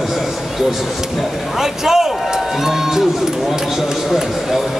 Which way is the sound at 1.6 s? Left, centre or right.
Centre.